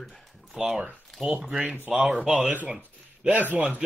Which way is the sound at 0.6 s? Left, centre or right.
Centre.